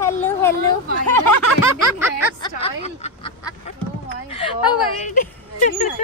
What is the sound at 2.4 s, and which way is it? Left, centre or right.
Speech, centre.